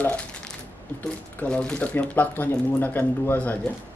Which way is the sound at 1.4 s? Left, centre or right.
Centre.